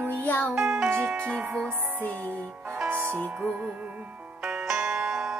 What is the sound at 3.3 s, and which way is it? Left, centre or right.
Music, right.